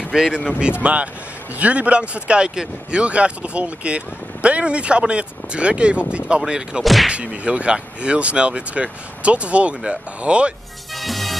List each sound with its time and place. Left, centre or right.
0.1 s speech: centre
6.8 s speech: centre
7.1 s speech: right
11.0 s music: centre